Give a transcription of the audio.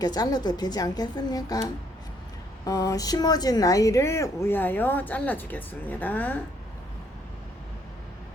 잘라도 되지 않겠습니까? 심어진 아이를 위하여 잘라주겠습니다.